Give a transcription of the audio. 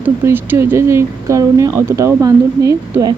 তো বৃষ্টি হয়েছে সেই কারণে অতটাও বাঁদর নেই। তো।